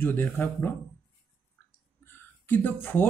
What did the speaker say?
जो देखा है पूरा कि the four.